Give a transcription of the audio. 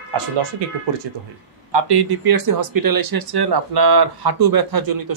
আসুন দর্শক, একটু পরিচিত হই। আপনি ডিপিআরসি হসপিটালে এসেছেন আপনার হাঁটু ব্যথা জনিত।